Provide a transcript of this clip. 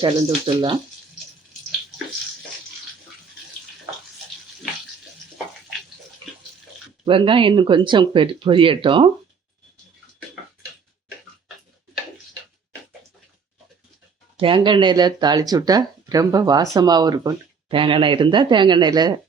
கலந்து விட்டுடலாம். வெங்காயம் இன்னும் கொஞ்சம் பொரியட்டும். தேங்காய் எண்ணெயில் தாளிச்சு விட்டால் ரொம்ப வாசமாகவும் இருக்கும். தேங்காய் எண்ணெய் இருந்தால் தேங்காய் எண்ணெயில்.